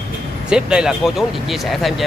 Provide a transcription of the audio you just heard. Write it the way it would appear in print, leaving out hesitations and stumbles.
Ship đây là cô chú anh chị chia sẻ thêm cho.